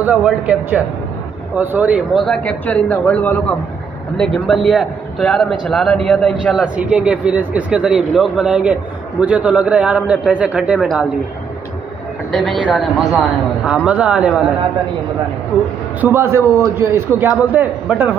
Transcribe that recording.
World capture और sorry Moza capture in the world वालों का हमने गिम्बल लिया है। तो यार हमें चलाना नहीं आता, इंशाल्लाह सीखेंगे, फिर इसके ज़रिए व्लॉग बनाएंगे। मुझे तो लग रहा है यार हमने पैसे खड्डे में डाल दिए। खड्डे में नहीं डाले, मज़ा आने वाला है। हाँ मज़ा आने वाला है। आता नहीं है, मज़ा नहीं। सुबह से वो जो इसको क्या बोलते हैं, बटरफ्लाई।